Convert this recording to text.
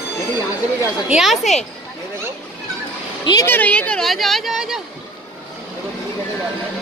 यहाँ से भी जा सकते। यहाँ से ये करो, ये करो, आ जाओ आ जाओ आ जाओ।